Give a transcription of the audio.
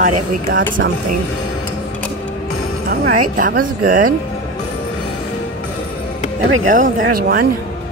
Got it. We got something. All right, that was good. There we go. There's one.